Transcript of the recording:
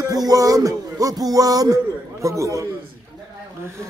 Opuwe ome, opuwe ome. Kwagbo.